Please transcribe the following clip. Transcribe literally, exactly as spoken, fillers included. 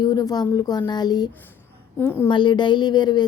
యూనిఫామ్లు కొనాలి, మళ్ళీ daily wear.